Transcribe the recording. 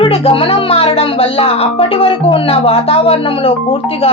సూర్యుడి గమనం మారడం వల్ల అప్పటి వరకు ఉన్న వాతావరణంలో పూర్తిగా